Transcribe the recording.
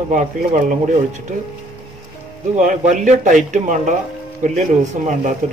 ബാക്കിയുള്ള വെള്ളം കൂടി ഒഴിച്ചിട്ട് ഇത് വലിയ ടൈറ്റും വേണ്ട, വലിയ ലൂസും വേണ്ടാത്ത.